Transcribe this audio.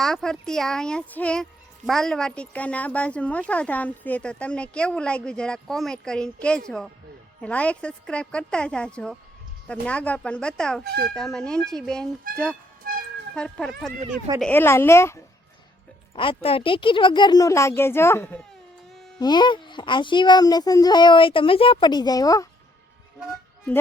આ ફરતી આ અહીંયા છે બાલવાટિકાના, આ બાજુ મોસાધામ છે. તો તમને કેવું લાગ્યું જરા કોમેન્ટ કરીને કહેજો, લાઈક સબસ્ક્રાઈબ કરતા જાજો. તમને આગળ પણ બતાવશું. તો આમાં નેન્સી બેન જો ફરફર ફદુડી ફડ એલા લે, આ તો ટિકિટ વગરનું લાગે જો. હે, આ શિવમને સંજવાયો હોય તો મજા પડી જાય હો.